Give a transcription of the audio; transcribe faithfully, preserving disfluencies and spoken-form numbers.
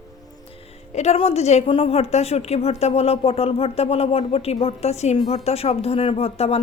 এটার মধ্যে যে কোনো ভর্তা, শুটকি ভর্তা বলো, পটল ভর্তা বলো, বটবটি ভর্তা, সিম ভর্তা, সব ধরনের ভর্তা বানানো।